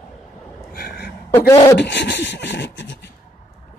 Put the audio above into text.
Oh God.